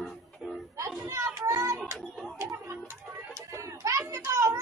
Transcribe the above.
That's enough, Ray. Basketball.